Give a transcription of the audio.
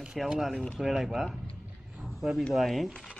ဖျောင်းသားလေးကိုဆွဲလိုက်ပါ။ဆွဲပြီးသွားရင်